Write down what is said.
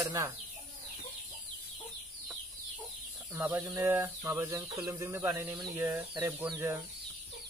आरोना। माबाजोंनो, माबाजों खोलोमजोंनो बानायनायमोन बियो, रेबगनजों।